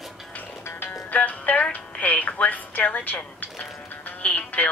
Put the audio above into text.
The third pig was diligent. He built.